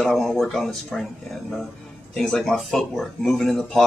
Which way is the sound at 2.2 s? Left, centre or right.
Centre.